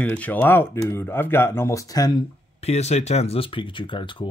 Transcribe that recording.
Need to chill out, dude. I've gotten almost 10 PSA 10s. This Pikachu card's cool.